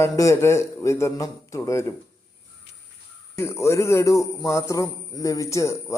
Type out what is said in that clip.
2 വരെ വിതരണം തുടരും. ഒരു ഗഡു മാത്രം ലഭിച്ച്.